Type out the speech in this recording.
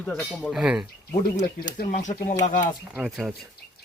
আছে কম্বলটা। হ্যাঁ। বডিগুলো কি দেখছেন, মাংস কেমন লাগা আছে। আচ্ছা আচ্ছা।